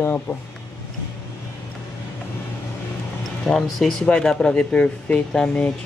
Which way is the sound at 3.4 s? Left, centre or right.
Centre.